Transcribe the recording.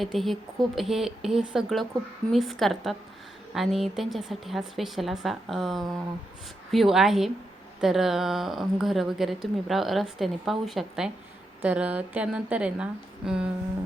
ते हे खूप हे हे सगळं खूप मिस करतात आणि त्यांच्यासाठी हा स्पेशल असा व्ह्यू आहे. तर घरं वगैरे तुम्ही रस्त्याने पाहू शकताय. तर त्यानंतर आहे ना.